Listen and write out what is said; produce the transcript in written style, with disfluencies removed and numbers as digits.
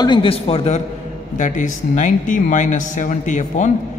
Solving this further, that is 90 minus 70 upon